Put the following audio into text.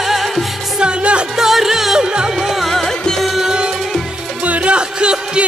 Sana darılamadım. Bırakıp.